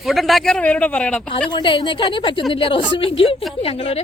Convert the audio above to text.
Food ഉണ്ടാക്കിയവരുടെ പേരോടെ പറയണം. അതുകൊണ്ട് എഴുന്നേക്കാനേ പറ്റുന്നില്ല റോസ്മിക്ക്. ഞങ്ങളൊരു.